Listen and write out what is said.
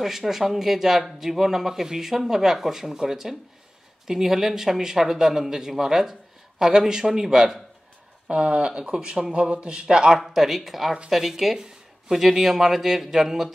রামকৃষ্ণ সংঘে যার জীবন আমাকে ভীষণভাবে আকর্ষণ করেছেন তিনি হলেন স্বামী সারদানন্দজি মহারাজ। আগামী শনিবার, খুব সম্ভবত সেটা 8 তারিখ, 8 তারিখে পূজনীয় মহারাজের জন্ম।